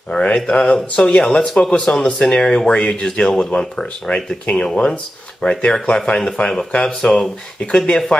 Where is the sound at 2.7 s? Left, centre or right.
Left.